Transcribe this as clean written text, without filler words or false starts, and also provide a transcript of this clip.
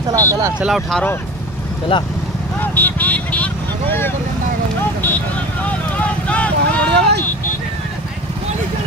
चला चला चला उठा रहो चला।